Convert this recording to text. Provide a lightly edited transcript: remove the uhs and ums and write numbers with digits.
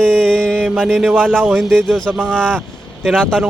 Maniniwala o hindi doon sa mga tinatanong.